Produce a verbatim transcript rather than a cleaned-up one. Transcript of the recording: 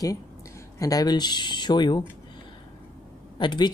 Okay, and I will show you at which